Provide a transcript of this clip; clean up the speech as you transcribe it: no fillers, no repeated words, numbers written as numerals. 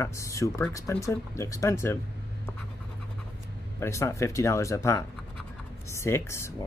Not super expensive. They're expensive, but it's not $50 a pop. 6 were